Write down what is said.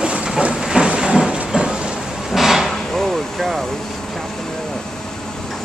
Holy cow, he's chopping that up.